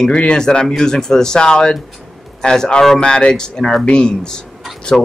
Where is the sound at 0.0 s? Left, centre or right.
Centre.